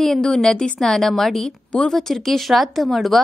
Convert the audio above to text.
ಎಂದು ನದಿ ಸ್ನಾನ ಮಾಡಿ ಪೂರ್ವಜರಿಗೆ ಶ್ರಾದ್ದ ಮಾಡುವ.